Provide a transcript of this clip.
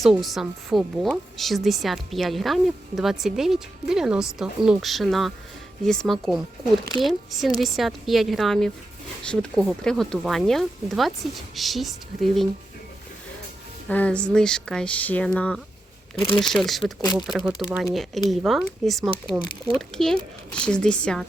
Соусом Фобо 65 грамів 29,90. Локшина зі смаком курки 75 грамів швидкого приготування 26 гривень. Знижка ще на вермішель швидкого приготування Ріва зі смаком курки 60.